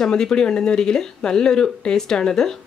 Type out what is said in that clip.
ചമ്മന്തിപ്പൊടി ഉണ്ടെന്ന് വരികിൽ നല്ലൊരു ടേസ്റ്റാണത്.